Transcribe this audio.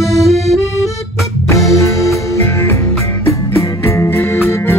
(no speech)